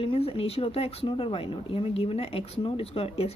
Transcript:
Means initial होता है x note और why not. ये हमें गिवन है एक्स नोट, इसको ऐसे।